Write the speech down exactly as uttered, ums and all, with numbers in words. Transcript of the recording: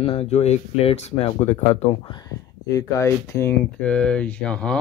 जो एक प्लेट्स मैं आपको दिखाता हूँ, एक I think यहाँ।